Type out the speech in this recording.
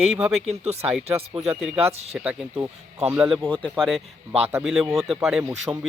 এইভাবে কিন্তু সাইট্রাস প্রজাতির গাছ, সেটা কিন্তু কমলা লেবু হতে পারে, বাতাবি লেবু হতে পারে, মুসম্বি।